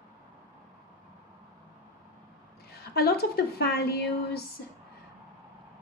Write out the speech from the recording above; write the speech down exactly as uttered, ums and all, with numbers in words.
A lot of the values